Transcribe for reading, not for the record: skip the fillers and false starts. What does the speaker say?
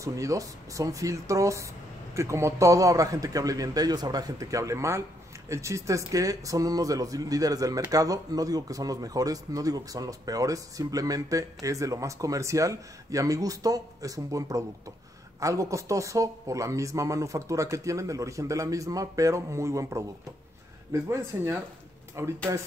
Unidos. Son filtros que, como todo, habrá gente que hable bien de ellos, habrá gente que hable mal. El chiste es que son unos de los líderes del mercado. No digo que son los mejores, no digo que son los peores, simplemente es de lo más comercial y a mi gusto es un buen producto. Algo costoso por la misma manufactura que tienen, el origen de la misma, pero muy buen producto. Les voy a enseñar, ahorita es